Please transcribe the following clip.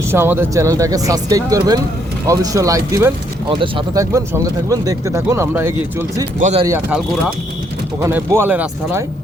অবশ্যই আমাদের চ্যানেলটাকে সাবস্ক্রাইব করবেন, অবশ্যই লাইক দিবেন, আমাদের সাথে থাকবেন, সঙ্গে থাকবেন, দেখতে থাকুন। আমরা এগিয়ে চলছি গজারিয়া খালগোড়া, ওখানে বোয়ালের আস্তানায়।